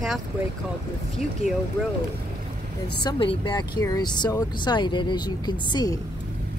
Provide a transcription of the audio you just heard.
Pathway called Refugio Road. And somebody back here is so excited, as you can see.